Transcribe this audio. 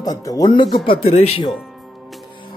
10, 1க்கு 10 ரேஷியோ.